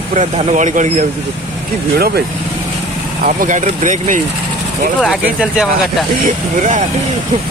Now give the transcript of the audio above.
ପୁରା ଧାନ ଗଳି ଗଳିକି ଯାଉଛି। କି ଭିଡ଼ ବେ! ଆମ ଗାଡ଼ିରେ ବ୍ରେକ୍ ନେଇ। ଆଗେଇ ଚାଲିଛି ଆମ ଗାଡ଼ିଟା। ପୁରା।